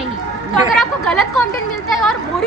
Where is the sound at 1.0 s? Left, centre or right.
Centre.